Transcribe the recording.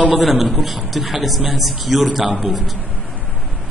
الله ده لما نكون حاطين حاجة اسمها security على ال port.